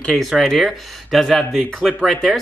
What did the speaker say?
Case right here. Does have the clip right there.